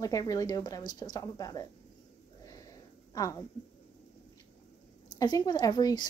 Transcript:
Like, I really do, but I was pissed off about it. I think with every